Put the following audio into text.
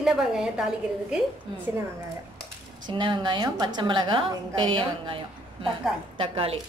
சின்ன வெங்காயம் தாளிக்கிறதுக்கு சின்ன வெங்காயம், சின்ன வெங்காயம், பச்சை மிளகாய், பெரிய வெங்காயம், தக்காளி. தக்காளி.